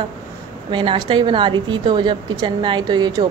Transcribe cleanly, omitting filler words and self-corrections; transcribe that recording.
मैं नाश्ता ही बना रही थी, तो जब किचन में आई तो ये।